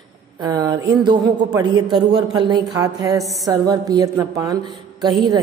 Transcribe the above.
इन दोहों को पढ़िए। तरुवर फल नहीं खात है, सरवर पियत न पान, कही।